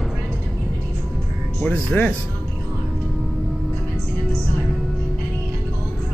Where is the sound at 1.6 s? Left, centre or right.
Centre.